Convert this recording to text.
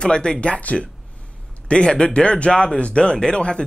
Feel like they got you. They have their job is done. They don't have to